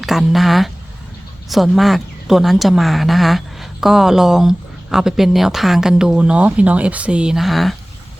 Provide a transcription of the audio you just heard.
กันนะคะ ส่วนมากตัวนั้นจะมานะคะ ก็ลองเอาไปเป็นแนวทางกันดูเนาะพี่น้อง FC นะคะ